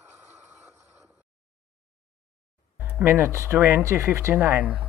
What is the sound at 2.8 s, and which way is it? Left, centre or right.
Speech, right.